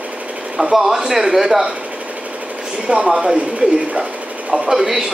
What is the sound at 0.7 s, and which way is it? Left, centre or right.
Speech, centre.